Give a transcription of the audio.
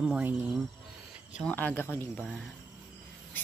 Morning. So, ang aga ko, di ba?